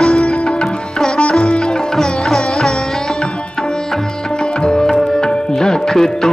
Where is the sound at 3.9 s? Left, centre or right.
Left.